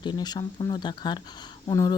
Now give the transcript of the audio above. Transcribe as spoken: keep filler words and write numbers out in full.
টেনে সম্পূর্ণ দেখার অনুরোধ।